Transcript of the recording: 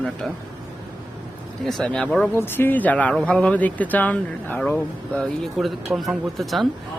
ঠিক আছে, আমি আবারও বলছি, যারা আরো ভালোভাবে দেখতে চান, আরো ইয়ে করে কনফার্ম করতে চান,